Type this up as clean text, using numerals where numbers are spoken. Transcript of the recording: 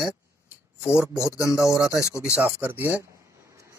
है। फोर्क बहुत गंदा हो रहा था, इसको भी साफ़ कर दिया है।